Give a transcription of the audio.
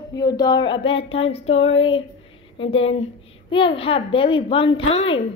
Your daughter a bedtime story, and then we have had very fun time.